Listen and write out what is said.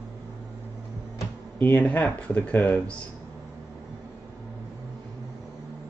Ian Happ for the Cubs.